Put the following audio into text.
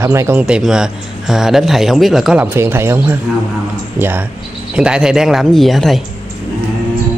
Hôm nay con tìm đến thầy, không biết là có làm phiền thầy không ha? Không, không, không. Dạ. Hiện tại thầy đang làm cái gì hả thầy?